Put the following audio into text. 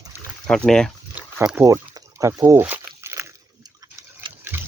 คักแน่ คักโพด คักโพ